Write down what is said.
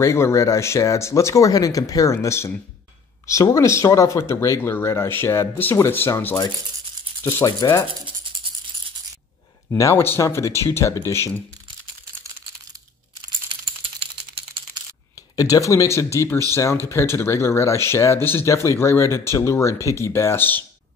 Regular Red Eye Shads. Let's go ahead and compare and listen. So we're going to start off with the regular Red Eye Shad. This is what it sounds like. Just like that. Now it's time for the 2-tap edition. It definitely makes a deeper sound compared to the regular Red Eye Shad. This is definitely a great way to lure in picky bass.